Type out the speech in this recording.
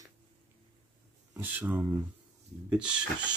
Some bits of